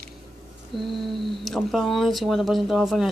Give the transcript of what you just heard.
Compra online 50% off en.